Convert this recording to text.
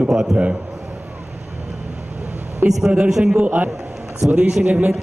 Upadhyay. इस प्रदर्शन को स्वदेशी निर्मित।